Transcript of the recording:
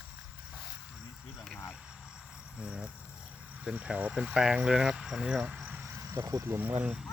ตัวนี้ซื้อต่างหาก นี่ครับ เป็นแถวเป็นแปลงเลยนะครับ ตอนนี้ก็ จะขุดหลุมกัน